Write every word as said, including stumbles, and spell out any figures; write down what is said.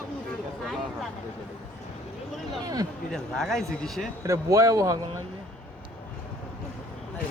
এটা লাগাইছে কিসে? এটা বয়া বহা কোন লাগবে।